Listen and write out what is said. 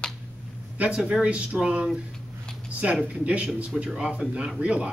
That's a very strong set of conditions which are often not realized.